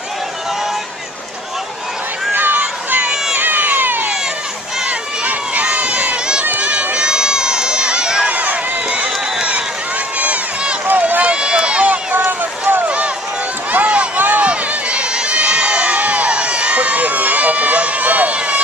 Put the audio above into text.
Quick hitter on the right side.